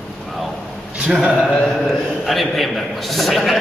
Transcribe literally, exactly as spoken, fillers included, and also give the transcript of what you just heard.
Wow. I didn't pay him that much to say that.